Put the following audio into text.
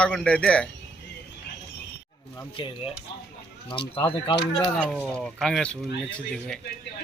బాగుండేది. ನಂಬಿಕೆ ಇದೆ. ನಮ್ಮ ತಾತನ ಕಾಲದಿಂದ ನಾವು ಕಾಂಗ್ರೆಸ್ ಮೆಚ್ಚಿದ್ದೀವಿ.